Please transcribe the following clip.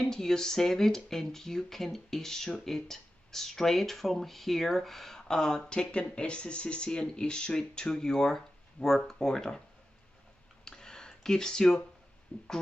You save it and you can issue it straight from here. Take an SSCC and issue it to your work order. Gives you